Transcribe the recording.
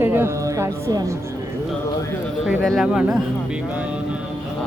ഒരു കാഴ്ചയാണ്. അപ്പോൾ ഇതെല്ലാമാണ്.